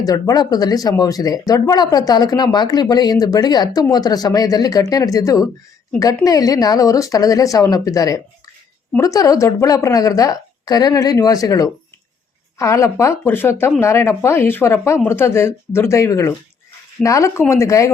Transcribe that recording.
ದೊಡ್ಡಬಳ್ಳಾಪುರದಲ್ಲಿ ಸಂಭವಿಸಿದೆ. ದೊಡ್ಡಬಳ್ಳಾಪುರ ತಾಲೂಕಿನ ಮಾಕಳಿ ಬಳಿ ಇಂದು ಬೆಳಗ್ಗೆ 10:30ರ ಸಮಯದಲ್ಲಿ ಘಟನೆ ನಡೆದಿದ್ದು, ಘಟನೆಯಲ್ಲಿ ನಾಲ್ವರು ಸ್ಥಳದಲ್ಲೇ ಸಾವನ್ನಪ್ಪಿದ್ದಾರೆ. ಮೃತರು ದೊಡ್ಡಬಳ್ಳಾಪುರ ನಗರದ ಕರೇನಹಳ್ಳಿ ನಿವಾಸಿಗಳು. ಹಾಲಪ್ಪ, ಪುರುಷೋತ್ತಮ್, ನಾರಾಯಣಪ್ಪ, ಈಶ್ವರಪ್ಪ ಮೃತ ದುರ್ದೈವಿಗಳು. ನಾಲ್ಕು ಮಂದಿ ಗಾಯಗೊಂಡ.